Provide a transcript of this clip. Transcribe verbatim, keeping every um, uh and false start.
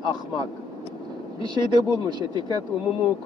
Ahmak. Bir şey de bulmuş. Etiket umumu.